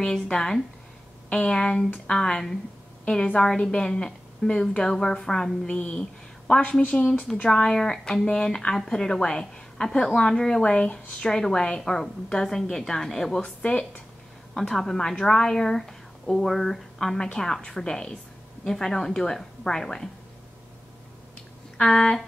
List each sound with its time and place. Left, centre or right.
0.0 s a woman's voice: centre
13.6 s speech: left
14.5 s a woman's voice: centre
21.7 s a woman's voice: centre